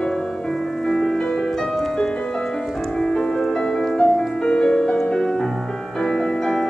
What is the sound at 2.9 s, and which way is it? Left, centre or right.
Music, centre.